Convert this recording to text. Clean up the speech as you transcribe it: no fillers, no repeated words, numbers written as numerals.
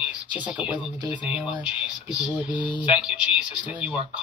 Just like it was in the days of Noah, people will be Thank you, Jesus, that you are.